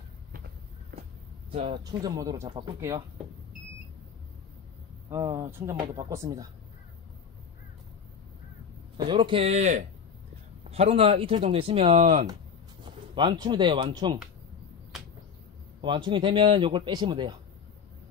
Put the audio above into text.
자, 충전 모드로 자 바꿀게요. 충전 모드 바꿨습니다. 자, 요렇게 하루나 이틀 정도 있으면 완충이 돼요. 완충. 완충이 되면 요걸 빼시면 돼요.